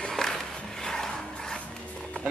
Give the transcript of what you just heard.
And